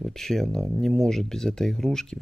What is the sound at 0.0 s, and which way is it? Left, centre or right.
Speech, centre.